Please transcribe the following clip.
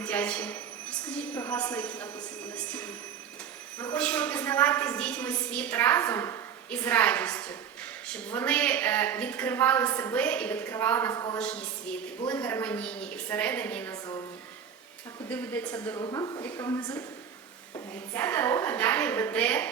Дитячі. Розкажіть про гасла, які написані на стіні. Ми хочемо пізнавати з дітьми світ разом і з радістю, щоб вони відкривали себе і відкривали навколишній світ, і були гармонійні і всередині, і назовні. А куди ведеться дорога, яка внизу? Ця дорога далі веде.